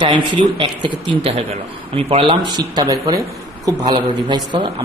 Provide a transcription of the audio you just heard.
Time schedule 1 থেকে 3টা হয়ে গেল। আমি পড়ালাম, শিটটা বের করে খুব ভালো করে রিভাইজ করো।